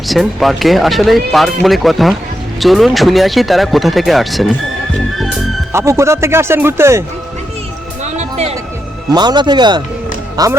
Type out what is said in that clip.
আসছেন পার্কে। আসলে পার্ক বলে কথা। চলুন শুনে আসি তারা কোথা থেকে আসছেন। আপু কোথা থেকে আসছেন ঘুরতে? মাওনা থেকে। আমরা।